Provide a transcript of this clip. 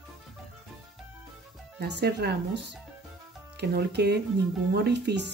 La cerramos, que no le quede ningún orificio.